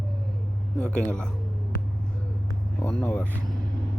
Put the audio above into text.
ஓகேங்களா? 1 hour.